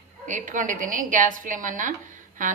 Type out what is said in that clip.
ಇಟ್ಕೊಂಡಿದ್ದೀನಿ. ಗ್ಯಾಸ್ ಫ್ಲೇಮನ್ನು.